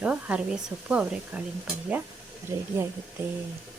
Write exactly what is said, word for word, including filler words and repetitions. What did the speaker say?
Haraway ಸೊಪ್ಪು ಅವರೆಕಾಳಿನ ಪಲ್ಯ ರೆಡಿಯಾಗುತ್ತೆ.